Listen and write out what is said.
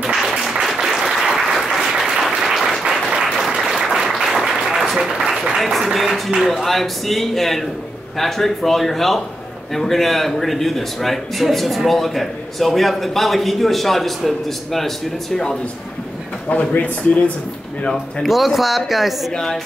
All right, so thanks again to IMC and Patrick for all your help. And we're gonna do this, right? So it's roll. Okay. So we have. By the way, can you do a shot just the amount of students here? All the great students, you know. Little clap, guys. Hey guys.